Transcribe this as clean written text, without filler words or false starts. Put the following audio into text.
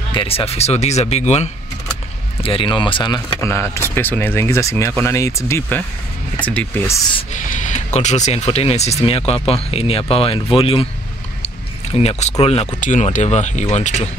Gari safi. So this is a big one. Gari noma sana. Kuna tu space unaweza ingiza simu yako ndani. It's deep, eh? It's deep, yes. Controls ya infotainment system yako hapa. Hii ni ya power and volume. Hii ni ya kuscroll na kutune whatever you want to.